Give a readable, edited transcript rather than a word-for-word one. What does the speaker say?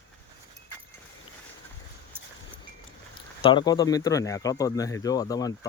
તડકો તો મિત્રો નીકળતો જ નહીં. જો તમને.